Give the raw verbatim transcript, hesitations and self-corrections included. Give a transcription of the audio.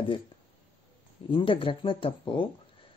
இந்த கிரகணத்தப்போ.